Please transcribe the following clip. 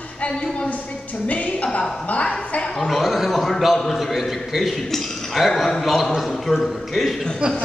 And you want to speak to me about my family? Oh, no, I don't have $100 worth of education. I have $100 worth of certification.